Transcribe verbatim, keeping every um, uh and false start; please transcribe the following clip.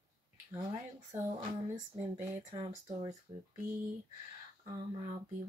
All right, so um, it's been Bedtime Stories with B. Um, I'll be